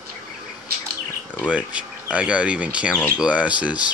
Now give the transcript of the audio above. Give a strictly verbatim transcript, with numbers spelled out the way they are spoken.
Which, I got even camo glasses.